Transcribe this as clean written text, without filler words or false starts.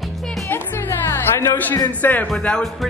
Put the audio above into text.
I can't answer that. I know she didn't say it, but that was pretty.